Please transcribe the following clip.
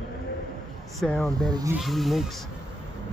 sound that it usually makes.